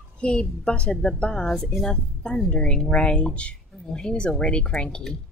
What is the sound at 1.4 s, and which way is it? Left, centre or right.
Rub, centre.